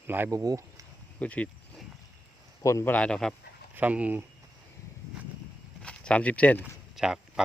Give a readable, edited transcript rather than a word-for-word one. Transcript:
หลายบ่บู คือสิ พ้นบ่หลายดอกครับ ซ้ำ30 เซนจากปาก